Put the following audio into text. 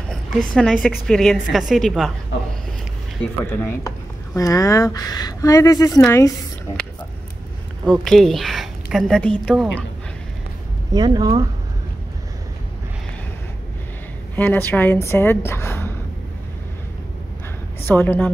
This is a nice experience kasi, di ba? Oh. For tonight. Wow. Ay, this is nice. Okay. Ganda dito. Yan, oh. And as Ryan said, solo namin.